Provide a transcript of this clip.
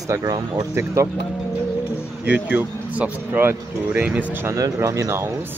Instagram or TikTok, YouTube, subscribe to Ramy's channel, Rami Naous.